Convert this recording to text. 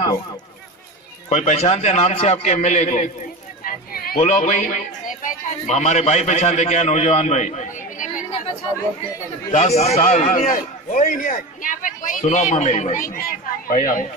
आपको कोई पहचानते हैं नाम से आपके एमएलए को? बोलो कोई। हमारे भाई पहचानते क्या नौजवान भाई? 10 साल सुनो अम्मा मेरी बात भाई आप।